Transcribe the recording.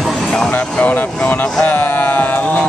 Going up, going up, going up. A little